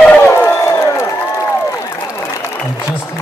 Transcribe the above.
And just